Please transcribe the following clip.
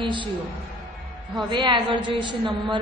હવે આગળ જોઈશું નંબર.